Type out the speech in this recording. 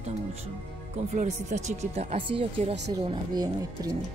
Mucho. Con florecitas chiquitas. Así yo quiero hacer una bien spring.